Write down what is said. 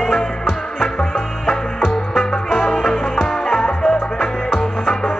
Will be free, free like a bird in the